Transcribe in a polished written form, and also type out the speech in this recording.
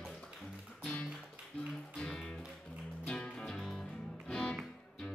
(no speech)